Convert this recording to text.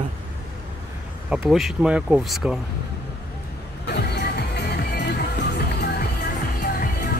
А площадь Маяковского.